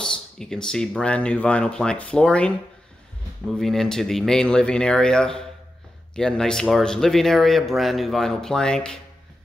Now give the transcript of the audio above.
You can see brand new vinyl plank flooring. Moving into the main living area. Again, nice large living area, brand new vinyl plank.